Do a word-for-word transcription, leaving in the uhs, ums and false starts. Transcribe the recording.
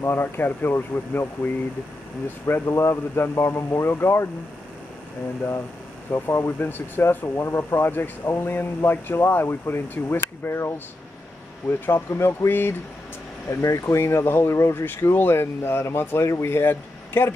Monarch caterpillars with milkweed, and just spread the love of the Dunbar Memorial Garden. And uh, so far we've been successful. One of our projects, only in like July, we put in two whiskey barrels with tropical milkweed at Mary Queen of the Holy Rosary School, and uh, a month later we had caterpillars.